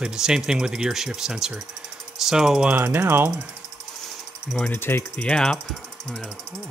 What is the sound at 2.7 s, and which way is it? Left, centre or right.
Speech, right.